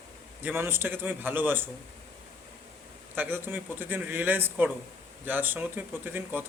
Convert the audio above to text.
যে মানুষটাকে তুমি ভালোবাসো তাকে তো তুমি প্রতিদিন রিয়েলাইজ করো, যার সঙ্গে তুমি প্রতিদিন কথা।